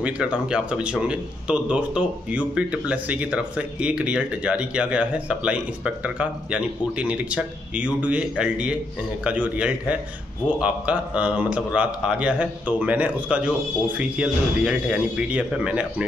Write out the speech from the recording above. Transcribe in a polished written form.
उम्मीद करता हूं कि आप सब अच्छे होंगे। तो दोस्तों, UPSSSC की तरफ से एक रिजल्ट जारी किया गया है सप्लाई इंस्पेक्टर का, यानी पूर्ति निरीक्षक UDA LDA का जो रिजल्ट है वो आपका मतलब रात आ गया है। तो मैंने उसका जो ऑफिशियल जो रिजल्ट है यानी PDF है, मैंने अपने